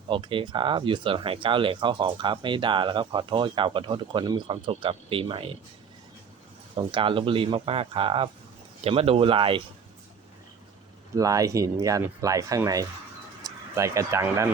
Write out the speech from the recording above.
โอเคครับ อยู่สวนหายเก้าเหรียญข้าวหอมครับ ไม่ด่าแล้วก็ขอโทษกล่าวขอโทษทุกคนที่มีความสุขกับปีใหม่ สงกรานต์ลพบุรีมากๆครับเดี๋ยวมาดูลายหินกันลายข้างใน ลายกระจังด้าน